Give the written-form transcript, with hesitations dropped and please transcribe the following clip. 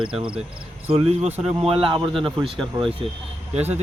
এটার মধ্যে 40 বছরের ময়লা আবর্জনা পরিষ্কার করা হয়েছে। এর সাথে।